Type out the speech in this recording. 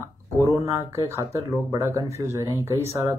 Corona के खातर लोग बड़ा कंफ्यूज हो रहे हैं। कई सारा।